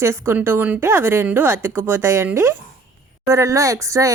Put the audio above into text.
చేసుకుంటూ ఉంటే అవి రెండు అతుక్కుపోతాయండి. చివరల్లో ఎక్స్ట్రా.